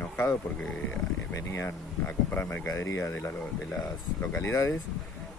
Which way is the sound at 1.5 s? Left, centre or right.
Left.